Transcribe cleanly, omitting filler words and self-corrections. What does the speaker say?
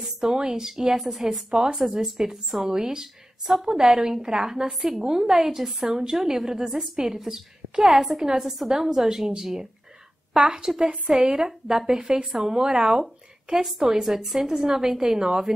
Questões e essas respostas do Espírito São Luís só puderam entrar na segunda edição de O Livro dos Espíritos, que é essa que nós estudamos hoje em dia. Parte terceira da Perfeição Moral, questões 899,